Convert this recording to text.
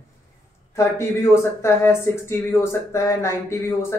30 भी हो सकता है, 60 भी हो सकता है, 90 भी हो सकता।